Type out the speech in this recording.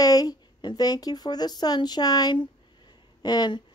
And thank you for the sunshine. And